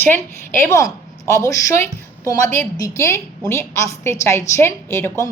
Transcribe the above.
এবং অবশ্যই তোমাদের দিকে উনি আসতে চাইছেন এরকম।